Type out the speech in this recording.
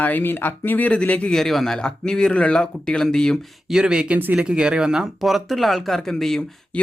അഗ്നിവീർ ഇതിലേക്ക് കയറി വന്നാൽ, അഗ്നിവീറിലുള്ള കുട്ടികൾ എന്ത് ചെയ്യും? ഈ ഒരു വേക്കൻസിയിലേക്ക് കയറി വന്നാൽ പുറത്തുള്ള ആൾക്കാർക്ക് എന്ത് ചെയ്യും? ഈ